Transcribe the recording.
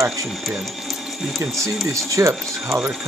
Traction pin. You can see these chips, how they're